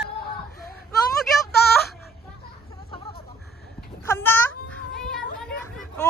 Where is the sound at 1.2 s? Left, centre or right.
Centre.